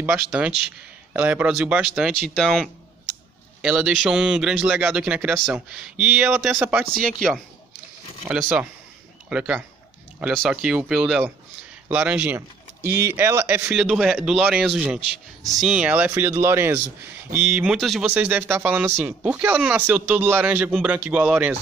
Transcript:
Bastante, ela reproduziu bastante, então ela deixou um grande legado aqui na criação. E ela tem essa partezinha aqui, ó. Olha só, olha cá. Olha só aqui o pelo dela, laranjinha. E ela é filha do Lorenzo, gente. Sim, ela é filha do Lorenzo. E muitos de vocês devem estar falando assim: por que ela não nasceu todo laranja com branco igual a Lorenzo?